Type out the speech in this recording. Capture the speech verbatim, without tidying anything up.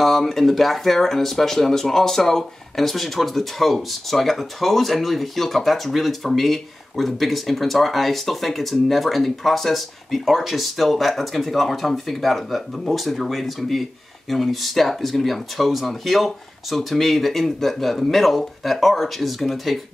Um, in the back there, and especially on this one also, and especially towards the toes. So I got the toes and really the heel cup. That's really, for me, where the biggest imprints are. And I still think it's a never-ending process. The arch is still, that, that's gonna take a lot more time if you think about it. The, the most of your weight is gonna be, you know, when you step, is gonna be on the toes and on the heel. So to me, the, in the, the, the middle, that arch is gonna take